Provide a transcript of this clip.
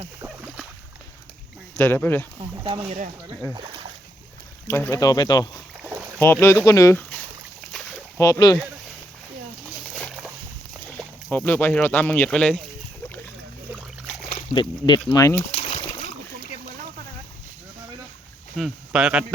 เดี๋ยวไปเลย อ๋อตามมาอย่างนี้เลย ไปต่อไปต่อ หอบเลยทุกคนเออ หอบเลย หอบเลยไปเราตามมังเหยียดไปเลย เด็ดเด็ดไม้นี่ ไปกัน